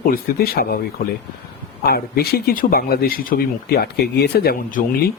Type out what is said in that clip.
পরিস্থিতি স্বাভাবিক হলে। আর বেশি কিছু বাংলাদেশি ছবি মুক্তি আটকে গিয়েছে, যেমন জঙ্গলি।